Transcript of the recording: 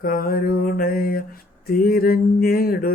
കരുണയ തിരഞ്ഞെടു.